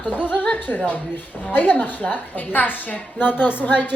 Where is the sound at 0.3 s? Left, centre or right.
Left.